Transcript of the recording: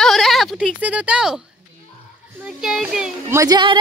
हो रहा है? आपको ठीक से बताओ, मजा आ रहा।